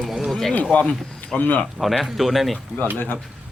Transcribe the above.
ออมเนื้อ เอาเนี่ยจุแน่นี่ ยอดเลยครับ